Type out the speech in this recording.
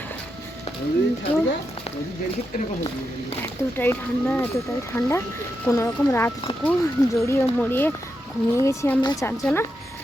কিন্তু এতটাই ঠান্ডা, এতটাই ঠান্ডা, কোনো রকম রাতটুকু জড়িয়ে মড়িয়ে ঘুমিয়ে গেছি আমরা চারজনা।